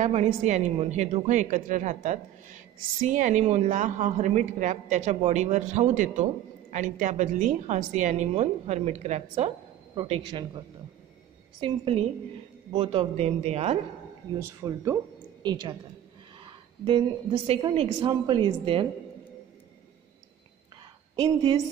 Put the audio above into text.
आणि सी ॲनिमोन हे दोघं एकत्र राहतात. सी ॲनिमोनला हा हर्मिट क्रॅब त्याच्या बॉडीवर राहू देतो आणि त्याबदली हा सी ॲनिमोन हर्मिट क्रॅबचं प्रोटेक्शन करतो. Simply, both of them, they are useful to each other. Then the second example is there. In this.